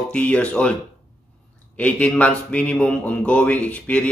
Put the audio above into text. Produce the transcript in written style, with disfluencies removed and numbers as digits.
Years old. 18 months minimum ongoing experience.